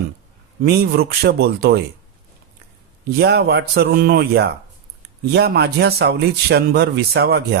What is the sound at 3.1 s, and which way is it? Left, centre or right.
Speech, right.